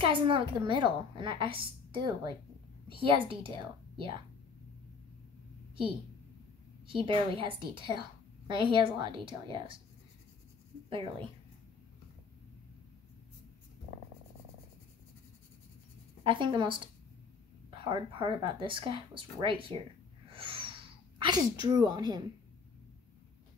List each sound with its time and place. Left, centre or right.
0.0 s a woman's voice: centre
6.9 s a woman's voice: right
10.9 s a woman's voice: right
16.3 s a woman's voice: centre
20.2 s sneeze: right